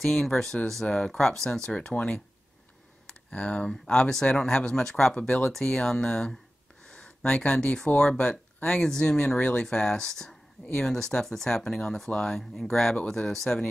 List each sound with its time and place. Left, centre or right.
0.0 s speech: centre
3.1 s computer keyboard: centre
3.6 s speech: centre